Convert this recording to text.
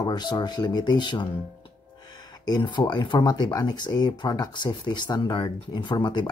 Source limitation. Informative Annex A, Product Safety Standard. Informative.